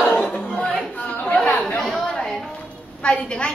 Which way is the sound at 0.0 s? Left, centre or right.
Centre.